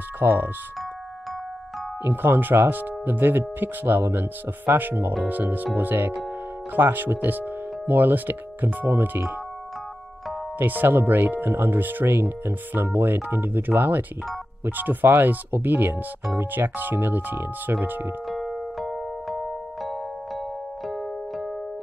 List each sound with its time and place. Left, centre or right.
0.2 s speech: right
2.0 s speech: right
10.6 s speech: right
18.3 s music: centre